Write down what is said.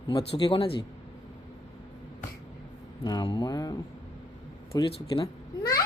मग चुकी कोणाची? हा, मग तुझी चुकी ना? नाही.